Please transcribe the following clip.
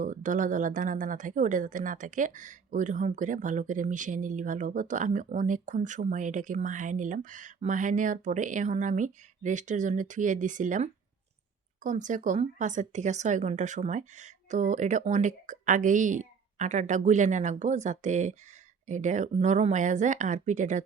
দলা দলা দানা দানা থাকে ওইটা যাতে না থাকে, ওই রকম করে ভালো করে মিশিয়ে নিলে ভালো হবে। তো আমি অনেকক্ষণ সময় এটাকে মাহায় নিলাম। মাহায় নেওয়ার পরে এখন আমি রেস্টের জন্য থুয়ে দিছিলাম কমসে কম 5 থেকে 6 ঘন্টা সময়। তো এটা অনেক আগেই আটাটা গুলে নেওয়া লাগবো যাতে এটা নরম হয়ে যায় আর পিঠাটা।